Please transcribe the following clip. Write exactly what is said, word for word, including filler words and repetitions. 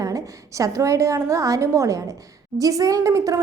ആണ്. ശത്രുവായിട്ട് കാണുന്നത് അനുമോളെയാണ്. ജിസേലിന്റെ മിത്രം.